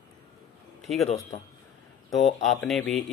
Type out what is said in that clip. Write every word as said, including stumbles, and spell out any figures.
ठीक है दोस्तों, तो आपने भी।